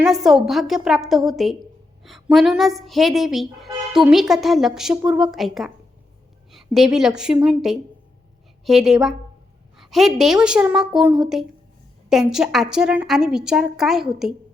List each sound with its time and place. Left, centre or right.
0.0 s a woman's voice: centre